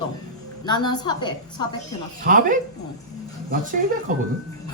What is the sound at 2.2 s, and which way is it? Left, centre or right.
Speech, right.